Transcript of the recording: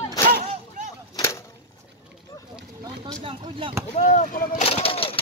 Tawid lang, tawid lang.